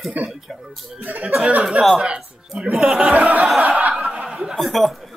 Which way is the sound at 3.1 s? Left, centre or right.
Right.